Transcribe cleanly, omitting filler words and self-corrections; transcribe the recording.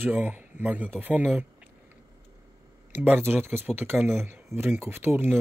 Chodzi o magnetofony, bardzo rzadko spotykane w rynku wtórnym.